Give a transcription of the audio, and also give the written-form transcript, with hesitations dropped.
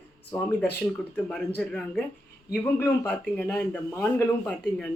சுவாமி தர்ஷன் கொடுத்து மறைஞ்சிடுறாங்க. இவங்களும் பார்த்திங்கன்னா இந்த மான்களும் பார்த்திங்கன்னா.